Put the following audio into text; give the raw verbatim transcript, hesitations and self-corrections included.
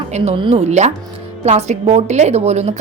എന്നൊന്നുമില്ല. Plastic bottle ഇതുപോലെ ഒന്ന്.